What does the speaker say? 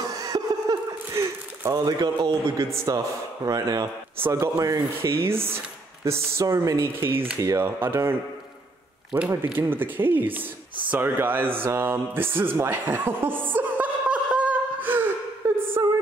Oh, they got all the good stuff right now. So I got my own keys. There's so many keys here. Where do I begin with the keys? So guys, this is my house. It's so